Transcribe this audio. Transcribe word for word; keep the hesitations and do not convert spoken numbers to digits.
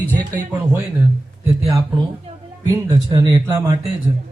જે કંઈ પણ હોય ને તે તે આપણું પિંડ છે અને એટલા માટે જ.